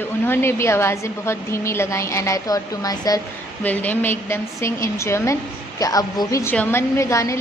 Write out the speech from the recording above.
उन्होंने भी आवाज़ें बहुत धीमी लगाई। And I thought to myself, will they make them sing in German? क्या अब वो भी जर्मन में गाने?